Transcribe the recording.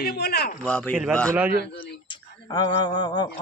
વાહ ભાઈ વાહ. બોલાવજો. આવ આવ આવ આવ.